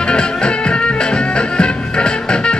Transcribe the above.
(no speech)